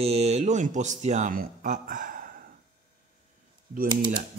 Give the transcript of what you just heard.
Lo impostiamo a 2000.